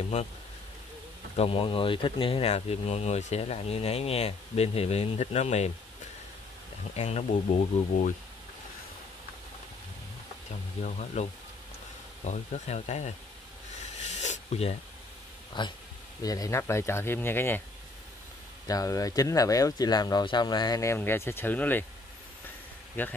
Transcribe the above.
Hơn. Còn mọi người thích như thế nào thì mọi người sẽ làm như nấy nha. Bên thì bên thích nó mềm, ăn nó bùi bùi bùi bùi. Cho mình vô hết luôn. Rồi rớt hai cái rồi. Ui dạ. Rồi bây giờ đậy nắp lại chờ thêm nha cả nhà. Chờ chín là béo chị làm đồ xong là hai anh em mình ra sẽ xử nó liền. Rớt.